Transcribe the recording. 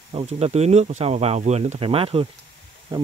Chúng ta tưới nước làm sao mà vào vườn chúng ta phải mát hơn.